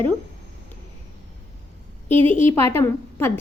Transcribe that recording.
ఇది ఈ పాఠం.